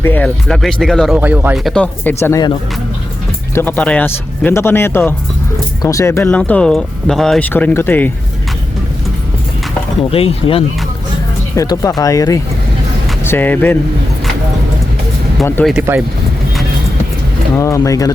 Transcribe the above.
BL. La Grace de Galore, okay. Ito, EDSA na yan, oh. Ito yung kaparehas. Ganda pa na ito. Kung 7 lang to, baka scorein ko to eh. Okay, yan. Ito pa, Kyrie. 7. 1285. Oh, may ganito.